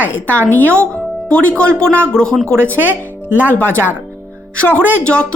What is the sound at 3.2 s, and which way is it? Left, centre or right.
Speech, right.